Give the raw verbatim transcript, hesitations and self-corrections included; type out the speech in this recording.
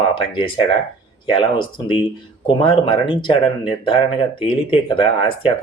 పాపం చేశాడా? ఎలా వస్తుంది? కుమార్ మరణించాడని నిర్ధారణగా తేలితే కదా ఆస్తి.